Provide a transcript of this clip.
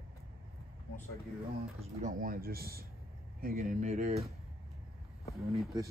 Once I get it on, because we don't want it just hanging in midair. We don't need this.